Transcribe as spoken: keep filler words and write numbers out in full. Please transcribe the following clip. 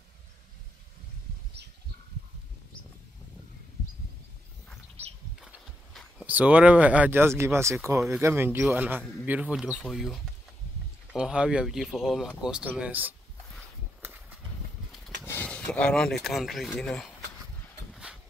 So whatever, I just give us a call. You come and do a beautiful job for you. On how we have did for all my customers around the country, you know.